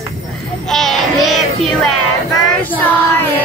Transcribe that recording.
And if you ever saw